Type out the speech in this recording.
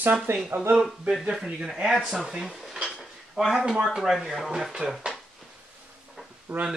Something a little bit different. You're going to add something. Oh, I have a marker right here. I don't have to run.